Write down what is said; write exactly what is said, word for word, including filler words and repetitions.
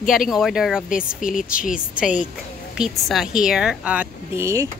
Getting order of this Philly cheesesteak pizza here at the